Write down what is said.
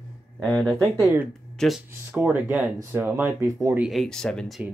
And I think they just scored again, so it might be 48-17.